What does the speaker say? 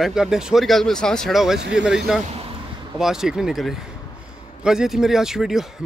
कर दें। Sorry guys, मुझे सांस चढ़ा हुआ है इसलिए मेरी ना आवाज़ ठीक नहीं निकल रही। गाइस ये थी मेरी आज की वीडियो।